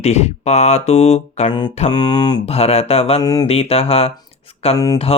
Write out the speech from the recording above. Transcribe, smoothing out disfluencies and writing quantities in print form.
పాతు కంఠం భరతవందితః స్కంధౌ.